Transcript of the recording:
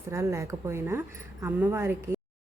వస్త్రాలు లేకపోయినా అమ్మవారికి.